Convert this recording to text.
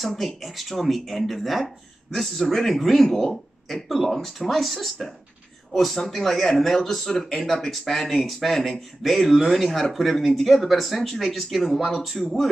Something extra on the end of that? This is a red and green ball. It belongs to my sister. Or something like that. And they'll just sort of end up expanding, expanding. They're learning how to put everything together, but essentially they're just giving one or two words.